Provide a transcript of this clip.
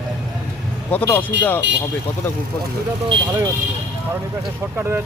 কতটা অসুবিধা হবে, কতটা গুরুত্ব? অসুবিধা তো ভালোই হচ্ছে, কারণ এই পাশে শর্টকাট হয়ে।